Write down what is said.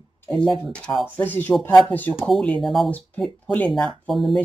11th house. This is your purpose, your calling, and I was pulling that from the